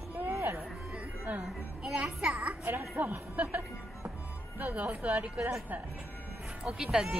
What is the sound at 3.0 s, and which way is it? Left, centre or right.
Speech, right.